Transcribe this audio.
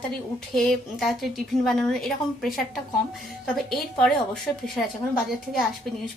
তাড়াতাড়ি উঠে তাড়াতাড়ি টিফিন বানানোর এরকম প্রেশারটা কম। তবে এরপরে অবশ্যই প্রেশার আছে, এখন বাজার থেকে আসবে জিনিস।